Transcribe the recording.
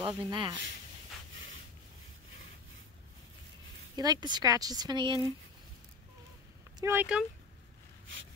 Loving that. You like the scratches, Finnegan? You like them?